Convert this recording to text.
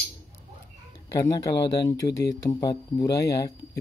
Karena kalau dancu di tempat burayak